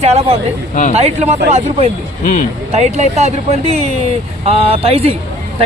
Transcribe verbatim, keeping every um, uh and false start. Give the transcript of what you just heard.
చాలా బాగుంది. ఆ. టైటిల్ మాత్రం అదిరిపోయింది. ఉమ్. టైటిల్ అయితే అదిరిపోయింది. ఆ, తైజీ.